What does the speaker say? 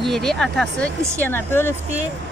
Yeri atası üç yana bölübdü.